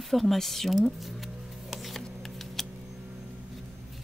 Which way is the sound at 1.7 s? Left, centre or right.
Centre.